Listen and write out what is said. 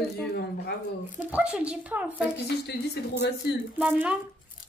Du vent, bravo. Mais pourquoi tu le dis pas en fait? Parce que si je te dis, c'est trop facile. Bah non.